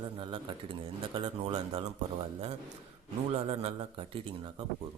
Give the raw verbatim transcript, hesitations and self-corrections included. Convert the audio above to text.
நல்லா கட்டிடுங்க. எந்த கலர் நூலாக இருந்தாலும் பரவாயில்ல, நூலால் நல்லா கட்டிட்டிங்கனாக்கா போதும்.